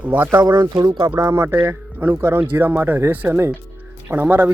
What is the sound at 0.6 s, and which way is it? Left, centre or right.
Speech, right.